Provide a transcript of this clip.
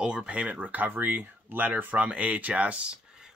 Overpayment recovery letter from AHS.